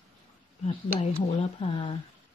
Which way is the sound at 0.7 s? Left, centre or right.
Centre.